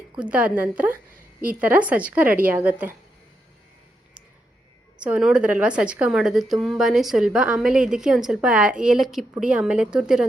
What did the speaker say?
ಕುದ್ದಾದ ನಂತರ ಈ ಥರ ಸಜ್ಜಕ ರೆಡಿ ಆಗುತ್ತೆ. ಸೊ ನೋಡಿದ್ರಲ್ವ, ಸಜ್ಜಕ ಮಾಡೋದು ತುಂಬಾ ಸುಲಭ. ಆಮೇಲೆ ಇದಕ್ಕೆ ಒಂದು ಸ್ವಲ್ಪ ಏಲಕ್ಕಿ ಪುಡಿ, ಆಮೇಲೆ ತುರಿದಿರೋ.